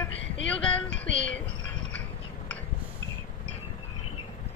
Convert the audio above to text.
You can see.